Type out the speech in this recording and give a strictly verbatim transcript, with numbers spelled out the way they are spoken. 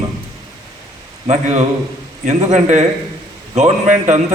నాకు ఎందుకంటే గవర్నమెంట్ అంత.